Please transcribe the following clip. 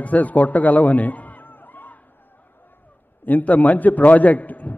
Success కొట్టగలవని. ఇంత మంచి project.